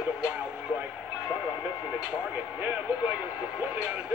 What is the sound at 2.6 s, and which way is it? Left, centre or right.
Speech, right.